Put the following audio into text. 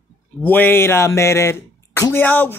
Wait a minute. Cleo,